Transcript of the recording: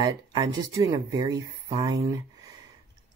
I'm just doing a very fine